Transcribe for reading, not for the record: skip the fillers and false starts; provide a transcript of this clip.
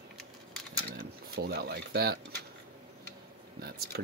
And then fold out like that. And that's pretty.